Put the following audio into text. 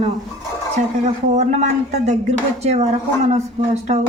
చక్కగా పూర్ణం అంతా దగ్గరకు వచ్చే వరకు మనం స్టవ్.